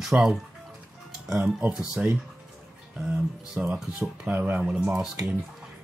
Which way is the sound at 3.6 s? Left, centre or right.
Centre.